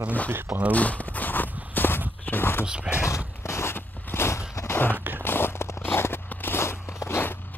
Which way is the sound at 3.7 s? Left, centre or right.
Left.